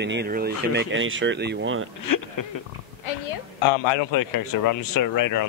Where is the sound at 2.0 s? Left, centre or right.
Left.